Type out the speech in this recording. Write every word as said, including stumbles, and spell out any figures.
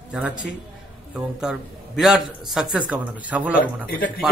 জানাচ্ছি এবং তার বিরাট সাকসেস কামনা করছি, সাফল্য কামনা করছি।